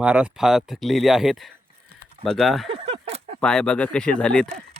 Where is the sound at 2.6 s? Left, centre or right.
Right.